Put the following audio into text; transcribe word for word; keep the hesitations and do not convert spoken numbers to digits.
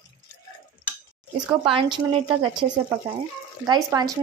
इसको पाँच मिनट तक अच्छे से पकाएं। गाइस पाँच मिनट।